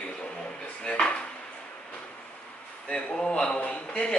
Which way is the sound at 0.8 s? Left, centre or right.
Centre.